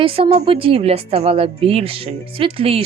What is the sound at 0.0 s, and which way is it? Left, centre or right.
Speech, right.